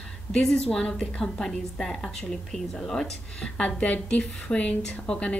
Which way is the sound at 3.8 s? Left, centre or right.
Left.